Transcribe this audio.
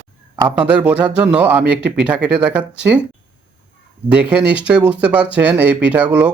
আপনাদের বোঝার জন্য আমি একটি পিঠা কেটে দেখাচ্ছি। দেখে নিশ্চয়ই বুঝতে পারছেন এই পিঠাগুলো।